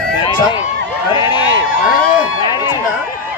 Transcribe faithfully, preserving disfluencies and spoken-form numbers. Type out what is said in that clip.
చ- ఆ, వచ్చిందా?